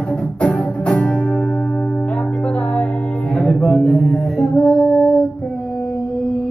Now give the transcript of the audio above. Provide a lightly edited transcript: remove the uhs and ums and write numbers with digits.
Happy birthday. Happy birthday.